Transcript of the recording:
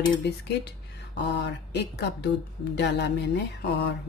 Oreo biscuit और 1 cup दूध डाला मैंने और।